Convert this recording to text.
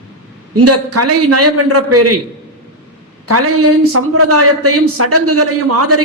இந்த கலை நயம் என்ற பெயரில் கலையையும் சம்பிரதாயத்தையும் சடங்குகளையும் ஆதரி.